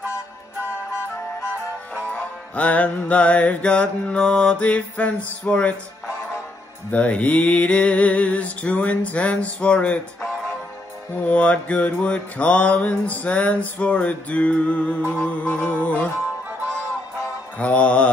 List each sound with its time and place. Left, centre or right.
2.1 s mantra: left
6.9 s mantra: centre
11.1 s mantra: centre
17.6 s mantra: centre